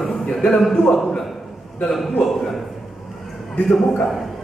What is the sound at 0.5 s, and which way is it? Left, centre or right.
A man's voice, centre.